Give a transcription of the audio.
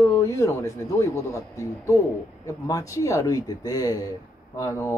いうのもですね、どういうことかっていうと、やっぱ街歩いてて、